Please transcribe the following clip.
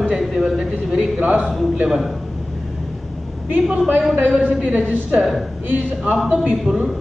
Panchayat level, that is very grassroots level. People Biodiversity Register is of the people.